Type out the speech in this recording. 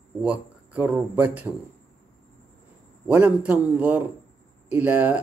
وكربتهم، ولم تنظر إلى.